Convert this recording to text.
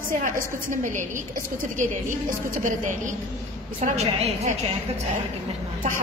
Est-ce que تنمل عليك، est-ce que تثقل عليك، est-ce que تبرد عليك. توجعي توجعي، تحرق من هنا.